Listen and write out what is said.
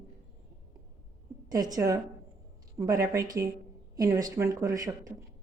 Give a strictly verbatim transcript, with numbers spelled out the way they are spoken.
त्याचं बऱ्यापैकी इन्व्हेस्टमेंट करू शकतो.